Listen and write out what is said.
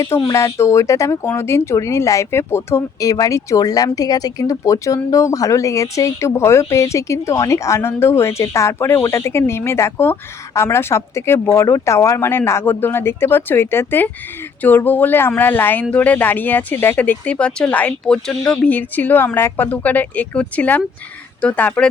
তোমরা তো ওইটাতে আমি কোনোদিন চড়িনি লাইফে, প্রথম এবারই চড়লাম, ঠিক আছে। কিন্তু প্রচণ্ড ভালো লেগেছে, একটু ভয়ও পেয়েছে, কিন্তু অনেক আনন্দ হয়েছে। তারপরে ওটা থেকে নেমে দেখো আমরা সবথেকে বড় টাওয়ার মানে নাগরদোলনা দেখতে পাচ্ছ, এটাতে চড়বো বলে আমরা লাইন ধরে দাঁড়িয়ে আছি। দেখতেই পাচ্ছ লাইন প্রচণ্ড ভিড় ছিল, আমরা এক পা দুপারে এ করছিলাম। তো তারপরে।